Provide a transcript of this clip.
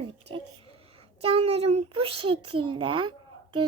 Bitecek. Canlarım bu şekilde.